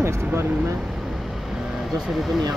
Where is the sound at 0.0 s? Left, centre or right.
Right.